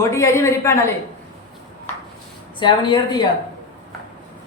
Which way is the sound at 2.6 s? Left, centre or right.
Centre.